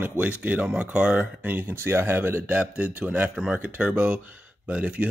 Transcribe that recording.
Wastegate on my car, and you can see I have it adapted to an aftermarket turbo. But if you